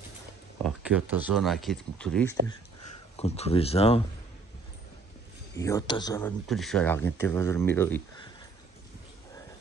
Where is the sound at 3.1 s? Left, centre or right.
Centre.